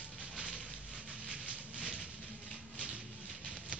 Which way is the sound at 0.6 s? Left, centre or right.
Right.